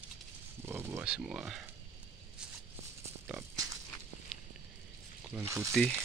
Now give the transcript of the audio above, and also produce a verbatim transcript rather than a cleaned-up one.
Buah-buah semua. Top. Kulon putih.